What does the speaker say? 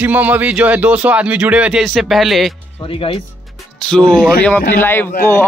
Maximum अभी जो है 200 आदमी जुड़े हुए थे इससे पहले। Sorry guys. सो अभी हम अपनी लाइव को।